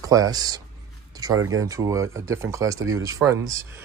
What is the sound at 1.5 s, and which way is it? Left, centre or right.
Speech, centre.